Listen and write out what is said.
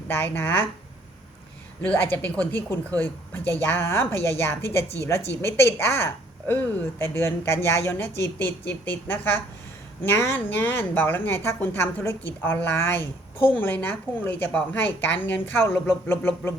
ได้นะ หรืออาจจะเป็นคนที่คุณเคยพยายามพยายามที่จะจีบแล้วจีบไม่ติดอ่ะเออแต่เดือนกันยายนเนี่ยจีบติดจีบติดนะคะ งานงานบอกแล้วไงถ้าคุณทำธุรกิจออนไลน์ พุ่งเลยนะ พุ่งเลยจะบอกให้การเงินเข้าหลบหลบหลบหลบหลบ